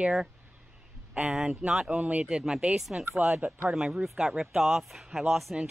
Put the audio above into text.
Here. And not only did my basement flood, but part of my roof got ripped off. I lost an